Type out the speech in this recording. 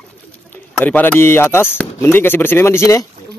Daripada di atas, mending kasih bersih memang di sini.